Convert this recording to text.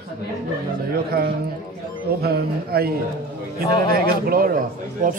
And you can open IE, Internet Explorer.